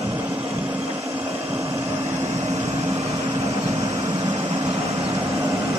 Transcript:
(no speech)